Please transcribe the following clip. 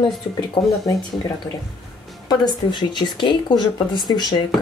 Полностью при комнатной температуре. Подостывший чизкейк, уже подостывшие